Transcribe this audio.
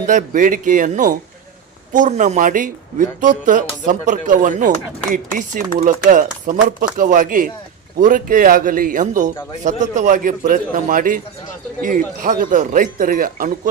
ಬೇಡಿಕೆಯನ್ನು ಪೂರ್ಣ ಮಾಡಿ ವಿದ್ಯುತ್ ಸಂಪರ್ಕವನ್ನು ಈ ಟಿಸಿ ಮೂಲಕ ಸಮರ್ಪಕವಾಗಿ ಪೂರೈಕೆಯಾಗಲಿ ಎಂದು ಸತತವಾಗಿ ಪ್ರಯತ್ನ ಮಾಡಿ ಈ ಭಾಗದ ರೈತರಿಗೆ ಅನುಕೂಲ.